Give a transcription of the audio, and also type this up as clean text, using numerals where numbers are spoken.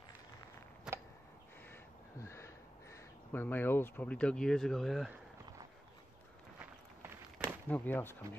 One of my holes probably dug years ago here. Nobody else comes.